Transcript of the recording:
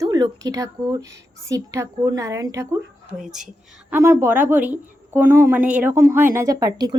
লক্ষ্মী ঠাকুর, শিব ঠাকুর, নারায়ণ ঠাকুর রয়েছে। আমার বরাবরই কোনো মানে এরকম হয় না যে পার্টিকুলার।